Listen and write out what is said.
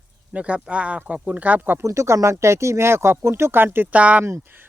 นะครับขอบคุณครับ ขอบคุณทุกกำลังใจที่มีให้ขอบคุณทุกการติดตาม